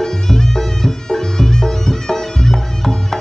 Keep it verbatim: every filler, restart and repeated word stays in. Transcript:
(no speech)